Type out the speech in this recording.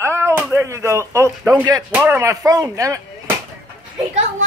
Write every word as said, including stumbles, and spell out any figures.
Oh, there you go. Oh, don't get water on my phone, damn it.